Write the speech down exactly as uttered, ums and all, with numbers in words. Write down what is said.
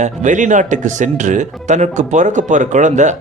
வெளிநாட்டுக்கு சென்று தனக்கு பிறக்க போற குழந்தை.